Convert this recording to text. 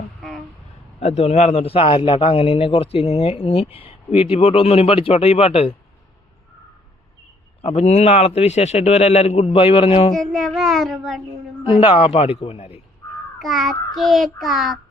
അതുകൊണ്ട് മറന്നിട്ട് സാരില്ലാട്ടോ. അങ്ങനെ തന്നെ കുറച്ച് കഴിഞ്ഞ് ഇനി വീട്ടിൽ പോയിട്ട് ഒന്നുകൂടി പഠിച്ചോട്ടെ ഈ പാട്ട്. അപ്പം ഇനി നാളത്തെ വിശേഷമായിട്ട് വരാം. എല്ലാവരും ഗുഡ് ബൈ പറഞ്ഞു. ഞാൻ വേറെ പാട്ടും. ഉണ്ടാ, പാടിക്കോ പൊന്നാരി. കാക്കേ.